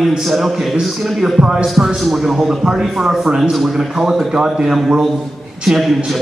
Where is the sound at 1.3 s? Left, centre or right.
Centre.